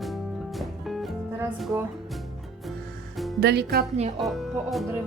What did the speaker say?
Teraz go delikatnie poodrywam.